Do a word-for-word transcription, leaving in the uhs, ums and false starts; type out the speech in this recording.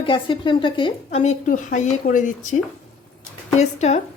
গ্যাসের ফ্লেমটাকে আমি একটু হাইয়ে করে দিচ্ছি। পেস্টটা।